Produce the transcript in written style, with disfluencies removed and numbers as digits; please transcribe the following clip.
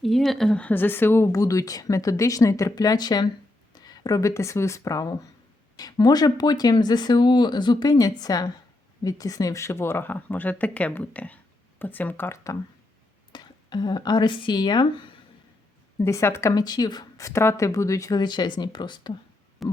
І ЗСУ будуть методично і терпляче робити свою справу. Може, потім ЗСУ зупиняться, відтіснивши ворога. Може таке бути по цим картам. А Росія, десятка мечів, втрати будуть величезні просто.